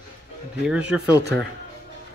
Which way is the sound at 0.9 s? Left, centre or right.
Centre.